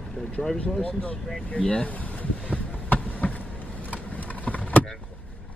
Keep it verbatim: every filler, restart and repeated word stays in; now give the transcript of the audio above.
Got a driver's license? Yeah.